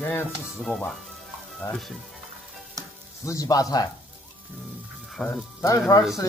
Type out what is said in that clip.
天吃四个嘛，不行。四季八菜。嗯，三圈吃。